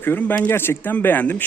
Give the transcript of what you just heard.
Ben gerçekten beğendim.